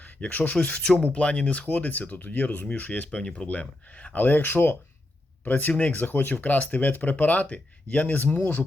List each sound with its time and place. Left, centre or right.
0.2 s speech: left
0.5 s speech: left
3.1 s speech: centre; by 8.6 s left